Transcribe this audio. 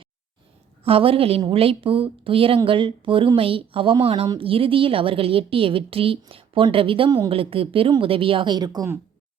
அவர்களின் உழைப்பு, துயரங்கள், பொறுமை, அவமானம், இறுதியில் அவர்கள் எட்டிய வெற்றி போன்ற விதம் உங்களுக்கு பெரும் உதவியாக இருக்கும்.